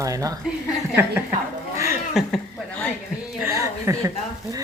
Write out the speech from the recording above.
อยเนาะ เจ้ากินข้าวดอก เปิดอะไรก็มีอยู่แล้วมีสิทธิ์เนาะ.